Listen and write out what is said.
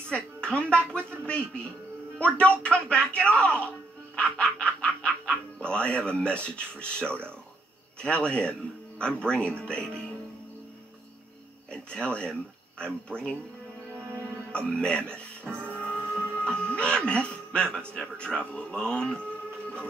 Said come back with the baby, or don't come back at all. Well, I have a message for Soto. Tell him I'm bringing the baby. And tell him I'm bringing a mammoth. A mammoth? Mammoths never travel alone. Well,